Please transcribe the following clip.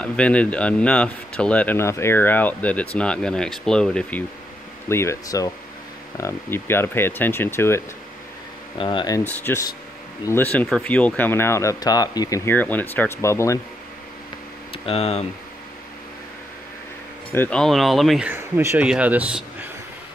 Vented enough to let enough air out that it's not going to explode if you leave it. So you've got to pay attention to it, and just listen for fuel coming out up top. You can hear it when it starts bubbling. But all in all, let me show you how this.